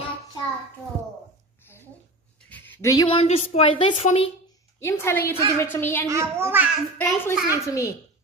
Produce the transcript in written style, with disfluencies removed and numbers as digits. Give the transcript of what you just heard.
Do you want to spoil this for me? I'm telling you to give it to me and you ain't listening to me.